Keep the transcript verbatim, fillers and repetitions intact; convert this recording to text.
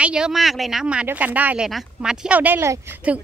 เยอะมากเลยนะ มาด้วยกันได้เลยนะ มาเที่ยวได้เลยถึง